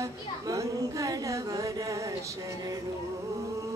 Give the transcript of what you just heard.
ಮಂಗಳವರ ಶರಣು.